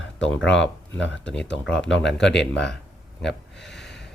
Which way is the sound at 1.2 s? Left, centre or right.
Centre.